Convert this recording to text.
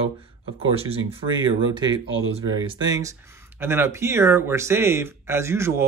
Of course, using free or rotate, all those various things. And then up here where save, as usual,